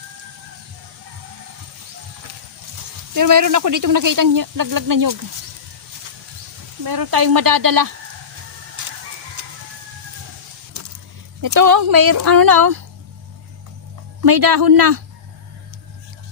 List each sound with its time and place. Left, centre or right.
3.2 s speech: right
6.8 s speech: right
8.8 s music: right
10.8 s a sound: right
11.4 s speech: right
14.3 s speech: right